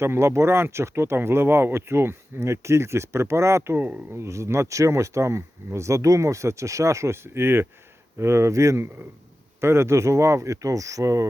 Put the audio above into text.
Там лаборант чи хто там вливав оцю кількість препарату, над чимось там задумався чи ще щось, і він передозував, і то в